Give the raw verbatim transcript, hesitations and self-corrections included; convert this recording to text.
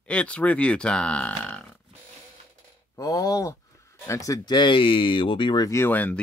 It's review time. Paul, and today we'll be reviewing the